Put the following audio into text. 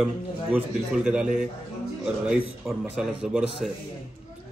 गोश्त दिल खोल के डाले और राइस और मसाला ज़बरदस्त है।